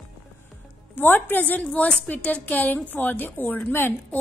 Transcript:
What present was Peter carrying for the old man?